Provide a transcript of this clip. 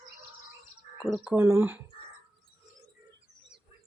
கொடுக்கணும்.